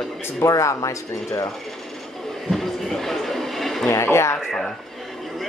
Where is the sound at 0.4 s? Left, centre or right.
Left.